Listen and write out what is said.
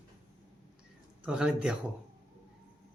তোমরা খালি দেখো।